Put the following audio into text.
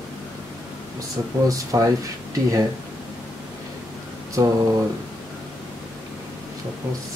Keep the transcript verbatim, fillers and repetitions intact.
Suppose five T है, तो suppose.